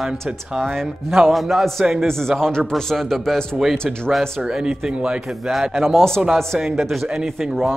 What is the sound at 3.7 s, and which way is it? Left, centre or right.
Speech, centre.